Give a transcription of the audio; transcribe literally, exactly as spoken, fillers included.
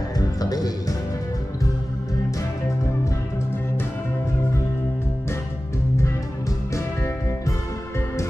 Tabi.